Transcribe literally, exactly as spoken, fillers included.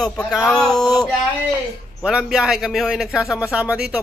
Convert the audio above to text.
Pagka ho, walang biyahe, kami ho ay nagsasama-sama dito.